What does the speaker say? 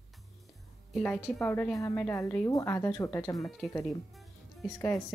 इलायची पाउडर यहाँ मैं डाल रही हूँ आधा छोटा चम्मच के करीब। इसका